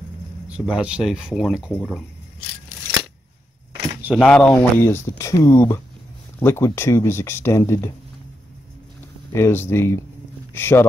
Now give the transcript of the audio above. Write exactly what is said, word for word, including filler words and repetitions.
It's about, say, four and a quarter. So not only is the tube, liquid tube, is extended, is the shut